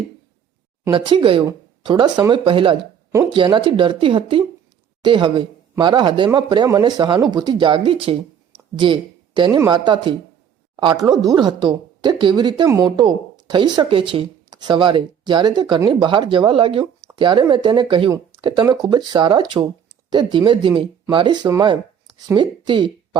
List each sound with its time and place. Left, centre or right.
0.9 s speech: right